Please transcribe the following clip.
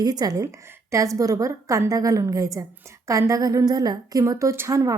चालेल. त्याचबरोबर कांदा घालून घ्यायचा. कांदा घालून झाला की मग तो छान.